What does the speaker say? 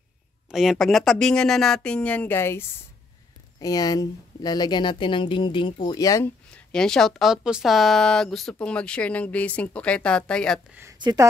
Ayan, pag natabingan na natin yan guys. Ayan, lalagyan natin ng dingding po yan. Ayan, shout out po sa gusto pong mag-share ng blessing po kay tatay at si tatay.